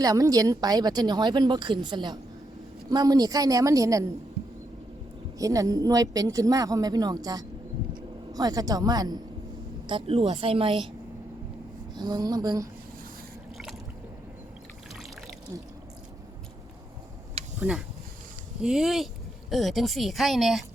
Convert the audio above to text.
แล้วมันเย็นไปบัดเทื่อนี้หอยเพิ่นบ่ขึ้นซะแล้ว มามื้อนี้ไคแหน่มันเห็นอันหน่วยเป็นขึ้นมาพ่อแม่พี่น้องจ้ะ หอยเขาเจ้ามาอันตัดรั้วใส่ใหม่ มาเบิ่ง มาเบิ่ง พุ้นน่ะ เฮ้ย เออ จั่งซี้ไคแหน่